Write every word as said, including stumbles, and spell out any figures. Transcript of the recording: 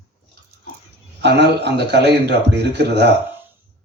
ஆனால் அந்த கலை என்று அப்படி இருக்கிறதா?